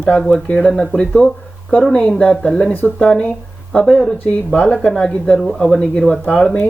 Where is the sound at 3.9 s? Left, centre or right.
Centre.